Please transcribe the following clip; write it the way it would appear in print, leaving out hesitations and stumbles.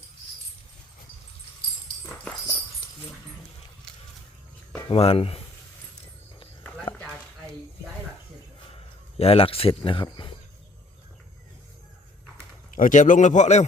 ประมาณ หลังจากไอ้ย้ายหลักเสร็จ ย้ายหลักเสร็จนะครับ เอาเจ็บลงเลยเพาะเร็ว